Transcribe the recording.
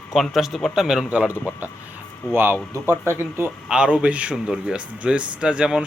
Contrast dupatta, maroon colour dupatta. Wow, dupatta কিন্তু আরও বেশি সুন্দর ভিউয়ার্স। ড্রেসটা যেমন